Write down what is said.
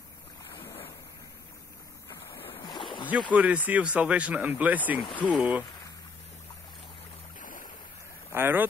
You could receive salvation and blessing too. I wrote